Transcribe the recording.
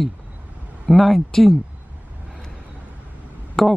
19. Go.